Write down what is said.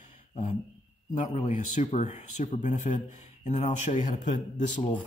Not really a super, super benefit. And then I'll show you how to put this little